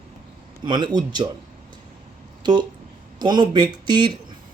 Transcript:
মানে উজ্জ্বল। তো কোনো ব্যক্তির